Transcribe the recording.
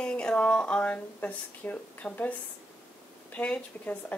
It all on this cute compass page because I